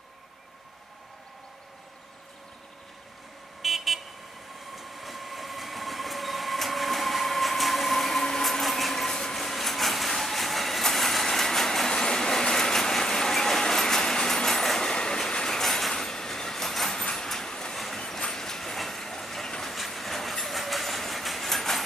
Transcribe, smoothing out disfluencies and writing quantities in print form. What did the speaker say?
(no speech)